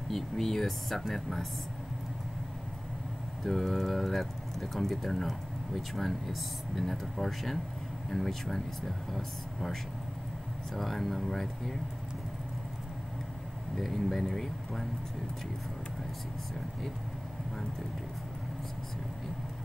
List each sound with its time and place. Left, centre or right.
0.1 s speech: centre
3.4 s speech: centre
13.7 s speech: centre